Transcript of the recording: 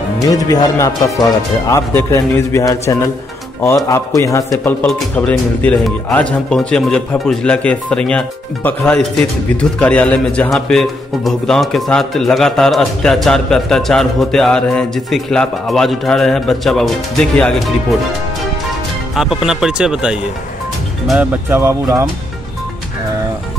News Bihar में आपका स्वागत है। आप देख रहे हैं न्यूज़ बिहार चैनल और आपको यहां से पल पल की खबरें मिलती रहेंगी। आज हम पहुंचे मुजफ्फरपुर जिला के सरैया बखरा स्थित विद्युत कार्यालय में, जहां पे उपभोक्ताओं के साथ लगातार अत्याचार पे अत्याचार होते आ रहे हैं, जिसके खिलाफ आवाज़ उठा रहे हैं बच्चा बाबू। देखिए आगे की रिपोर्ट। आप अपना परिचय बताइए। मैं बच्चा बाबू राम।